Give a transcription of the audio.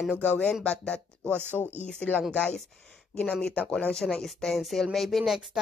Gawin, but that was so easy lang, guys. Ginamitan ko lang siya ng stencil. Maybe next time.